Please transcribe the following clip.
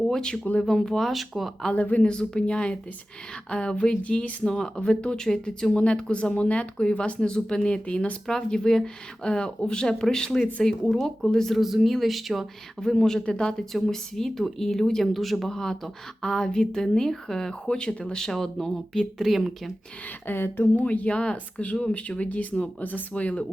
Очі, коли вам важко, але ви не зупиняєтесь. Ви дійсно виточуєте цю монетку за монеткою, і вас не зупинити. І насправді ви вже пройшли цей урок, коли зрозуміли, що ви можете дати цьому світу і людям дуже багато, а від них хочете лише одного – підтримки. Тому я скажу вам, що ви дійсно засвоїли.